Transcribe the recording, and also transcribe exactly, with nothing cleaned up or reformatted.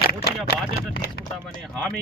పూర్తిగా బాధ్యత తీసుకుంటామని హామీ.